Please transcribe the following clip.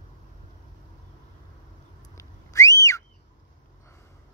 (no speech)